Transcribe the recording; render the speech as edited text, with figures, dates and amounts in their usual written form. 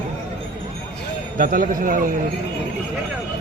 दाताला कसे दादा?